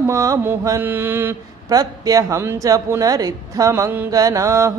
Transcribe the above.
मामुहन् प्रत्यहं च पुनरित्थमङ्गनाः।